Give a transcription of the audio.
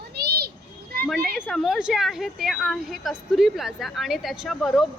मंडळी, समोर जे आहे ते आहे कस्तुरी प्लाझा आणि त्याच्या बरोबर.